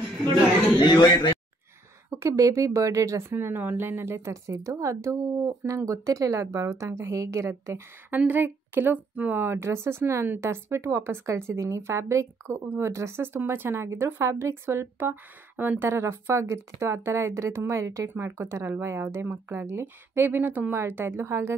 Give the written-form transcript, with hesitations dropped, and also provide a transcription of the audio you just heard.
Okay, baby birthday ಡ್ರೆಸ್ನ ನಾನು ಆನ್ಲೈನಲ್ಲೇ ತರಿಸಿದ್ದು. ಅದು ನಂಗೆ ಗೊತ್ತಿರಲಿಲ್ಲ ಅದು ಬರೋ ತನಕ ಹೇಗಿರುತ್ತೆ ಅಂದರೆ. ಕೆಲವು ಡ್ರೆಸ್ಸಸ್ ನಾನು ತರಿಸ್ಬಿಟ್ಟು ವಾಪಸ್ ಕಳಿಸಿದ್ದೀನಿ. ಫ್ಯಾಬ್ರಿಕ್ ಡ್ರೆಸ್ಸಸ್ ತುಂಬ ಚೆನ್ನಾಗಿದ್ದರು, ಫ್ಯಾಬ್ರಿಕ್ ಸ್ವಲ್ಪ ಒಂಥರ ರಫ್ ಆಗಿರ್ತಿತ್ತು. ಆ ಥರ ಇದ್ದರೆ ತುಂಬ ಇರಿಟೇಟ್ ಮಾಡ್ಕೋತಾರಲ್ವ ಯಾವುದೇ ಮಕ್ಕಳಾಗಲಿ. ಬೇಬಿನೂ ತುಂಬ ಅಳ್ತಾಯಿದ್ಲು, ಹಾಗಾಗಿ.